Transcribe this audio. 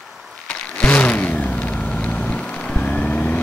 (no speech)